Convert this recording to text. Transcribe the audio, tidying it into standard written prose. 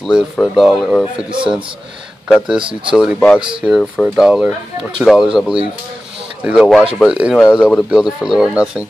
Lid for $1 or 50 cents. Got this utility box here for $1 or $2, I believe. The little washer, but anyway, I was able to build it for little or nothing.